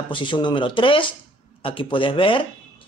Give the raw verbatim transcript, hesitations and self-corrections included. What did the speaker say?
Posición número tres, aquí puedes ver.